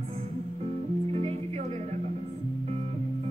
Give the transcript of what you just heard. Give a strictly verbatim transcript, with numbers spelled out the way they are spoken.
It's gonna make you feel good, I promise.